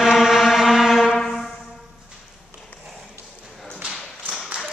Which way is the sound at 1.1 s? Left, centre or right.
Centre.